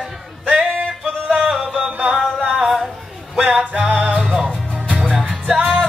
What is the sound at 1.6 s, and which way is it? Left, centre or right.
Music, centre.